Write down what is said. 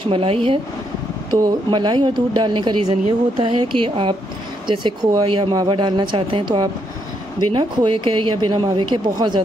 मलाई है। तो मलाई और दूध डालने का रीज़न ये होता है कि आप जैसे खोआ या मावा डालना चाहते हैं तो आप बिना खोए के या बिना मावे के बहुत ज़्यादा।